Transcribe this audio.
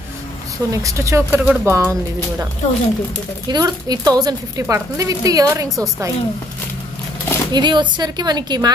So next choker కూడా బాగుంది. ఇది కూడా 1050. ఇది కూడా 1050 పడుతుంది. With ear rings వస్తాయి. ఇది వచ్చేసరికి మనకి.